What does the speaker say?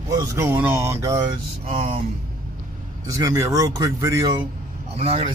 What's going on, guys? This is gonna be a real quick video. I'm not gonna